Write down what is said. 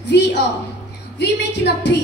We are. We making a peace.